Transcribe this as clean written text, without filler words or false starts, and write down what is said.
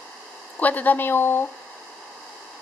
こうやってダメよ。